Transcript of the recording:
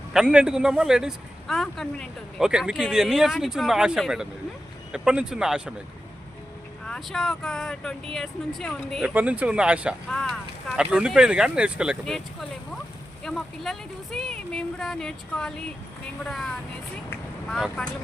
కన్వీనియంట్గా ఉందమ్మా ladies? Convenient ఉంది. ఓకే, మీకు ఇది ఎన్ని ఇయర్స్ నుంచి ఉన్న ఆశ మేడం? ఇది ఎప్పటి నుంచి ఉన్న ఆశ మీకు? ఆశ ఒక 20 ఇయర్స్ నుంచే ఉంది. ఎప్పటి నుంచి ఉన్న ఆశ? అట్లా ఉండిపోయింది కానీ నేర్చుకోలేకపోయింది. నేర్చుకోలేము. ఇక మా పిల్లల్ని చూసి మేము కూడా నేర్చుకోవాలి, మేము కూడా అనేసి మా పనులు.